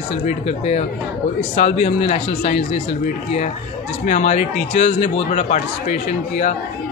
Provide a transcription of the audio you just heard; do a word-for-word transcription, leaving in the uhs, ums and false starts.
Celebrate करते हैं और इस साल भी हमने national science day celebrate किया है, जिसमें हमारे टीचर्स ने बहुत बड़ा पार्टिसिपेशन किया।